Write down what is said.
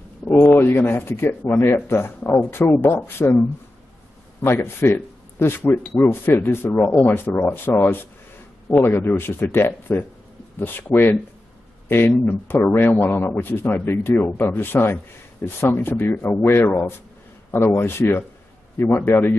Or you're going to have to get one out the old toolbox and make it fit. This will fit. It is almost the right size. All I got to do is just adapt the square end and put a round one on it, which is no big deal. But I'm just saying it's something to be aware of. Otherwise you won't be able to